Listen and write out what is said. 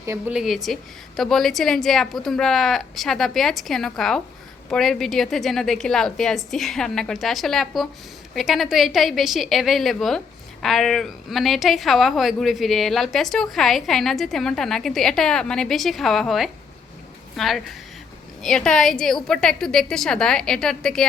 ভুলে গিয়েছি। তো বলেছিলেন যে আপু তোমরা সাদা পেঁয়াজ কেন খাও, পরের ভিডিওতে যেন দেখি লাল পেঁয়াজ দিয়ে রান্না করতে। আসলে আপু এখানে তো এটাই বেশি অ্যাভেলেবল, আর মানে এটাই খাওয়া হয় ঘুরে ফিরে। লাল পেঁয়াজটাও খাই, খাই না যে তেমনটা না, কিন্তু এটা মানে বেশি খাওয়া হয়। আর এটা এই যে উপরটা একটু দেখতে সাদা, এটার থেকে।